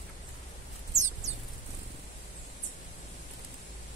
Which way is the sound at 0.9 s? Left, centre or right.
Right.